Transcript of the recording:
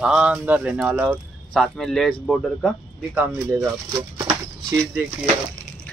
शानदार रहने वाला है और साथ में लेस बॉर्डर का भी काम मिलेगा आपको। चीज देखिए आप।